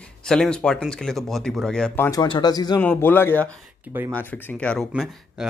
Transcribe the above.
Salim Spartans के लिए तो बहुत ही बुरा गया है 5वां छठा सीजन, और बोला गया कि भाई मैच फिक्सिंग के आरोप में।